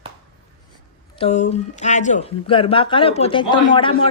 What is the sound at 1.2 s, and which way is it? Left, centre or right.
Speech, centre.